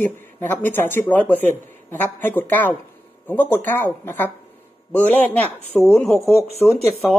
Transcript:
พนะครับมิจฉาชีพ 100% นะครับให้กด 9 ผมก็กด 9 นะครับ เบอร์แรกเนี่ย 066 072